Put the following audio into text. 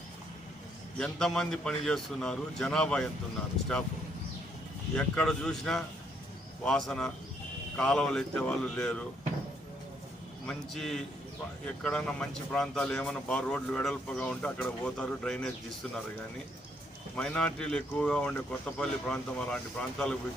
ఎంతమంది పనిచేస్తున్నారు, జనాభా ఎంత ఉన్నారు, స్టాఫ్ ఎక్కడ చూసినా వాసన, కాలువలు ఎత్తే వాళ్ళు లేరు. మంచి ఎక్కడన్నా మంచి ప్రాంతాలు ఏమైనా బాగా రోడ్లు వెడల్పుగా ఉంటే అక్కడ పోతారు, డ్రైనేజ్ తీస్తున్నారు. కానీ మైనార్టీలు ఎక్కువగా ఉండే కొత్తపల్లి ప్రాంతం అలాంటి ప్రాంతాలకు పోయి.